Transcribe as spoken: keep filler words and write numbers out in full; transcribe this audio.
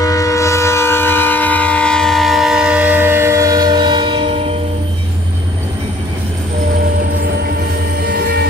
(no speech)